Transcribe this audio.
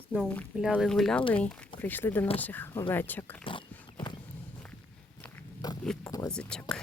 Знову гуляли-гуляли і прийшли до наших овечок і козочок.